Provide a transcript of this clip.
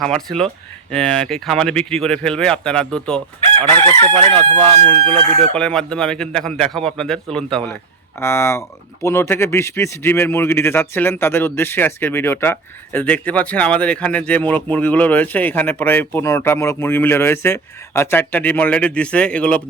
খামার ছিল, এই খামারে বিক্রি করে ফেলবে। আপনারা দ্রুত অর্ডার করতে পারেন অথবা মুরগিগুলো ভিডিও কলের মাধ্যমে আমি কিন্তু এখন দেখাবো আপনাদের। চলুন তাহলে। 15 থেকে 20 পিস ডিমের মুরগি নিতে চাচ্ছিলেন, তাদের উদ্দেশ্যে আজকের ভিডিওটা। দেখতে পাচ্ছেন আমাদের এখানে যে মোরগ মুরগিগুলো রয়েছে, এখানে প্রায় 15টা মোরগ মুরগি মিলে রয়েছে, আর 4টা ডিম অলরেডি দিছে। এগুলো।